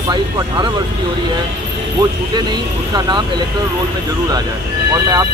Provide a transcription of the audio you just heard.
22 को 18 वर्ष की हो रही है, वो छूटे नहीं, उसका नाम इलेक्टोरल रोल में जरूर आ जाए। और मैं आप।